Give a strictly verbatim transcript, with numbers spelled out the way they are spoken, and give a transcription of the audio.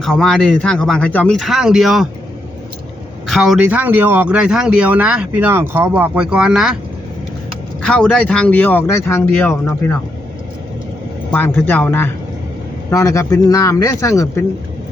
เข้ามาเด้ทางเข้าบ้านเขาเจ้ามีทางเดียว เข้าได้ทางเดียวออกได้ทางเดียวนะ พี่น้องขอบอกไว้ก่อนนะ เข้าได้ทางเดียวออกได้ทางเดียวเนาะพี่น้อง บ้านเขาเจ้านะ นอกนั้นก็เป็นน้ำเด้ถ้าเกิดเป็น